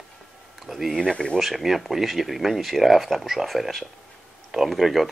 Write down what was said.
Δηλαδή είναι ακριβώς σε μια πολύ συγκεκριμένη σειρά αυτά που σου αφαίρεσα. Το όμικρον.